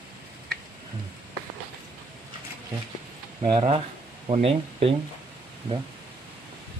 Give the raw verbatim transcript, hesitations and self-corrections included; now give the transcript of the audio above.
Hmm. Oke. Merah, kuning, pink, udah.